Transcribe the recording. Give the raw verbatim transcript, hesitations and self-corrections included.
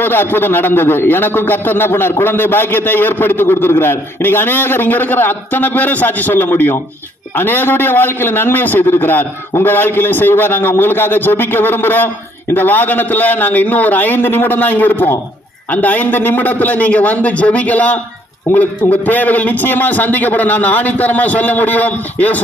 அற்புதம் நடந்தது. எனக்கும் கர்த்தர் என்ன பண்ணார்? குழந்தை பாக்கியத்தை ஏற்படுத்தி கொடுத்திருக்கிறார். இன்னைக்கு அநேகர் இங்க இருக்கிற அத்தனை பேரும் சாட்சி சொல்ல முடியும். அநேகருடைய வாழ்க்கையில நன்மையை செய்திருக்கிறார். உங்க வாழ்க்கையில செய்வார். நாங்க உங்களுக்காக ஜெபிக்க விரும்புறோம். இந்த வாகனத்துல நாங்க இன்னும் ஒரு ஐந்து நிமிடம் தான் இங்க இருப்போம். அந்த ஐந்து நிமிடத்துல நீங்க வந்து ஜெபிக்கலாம். உங்களுக்கு உங்க தேவைகள் நிச்சயமா சந்திக்கப்படும். நான் ஆணித்தரமா சொல்ல முடியும். இயேசு.